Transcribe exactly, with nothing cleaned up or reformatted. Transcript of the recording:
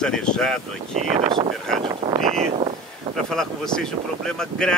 Arejado aqui da Super Rádio Tupi, para falar com vocês de um problema grave.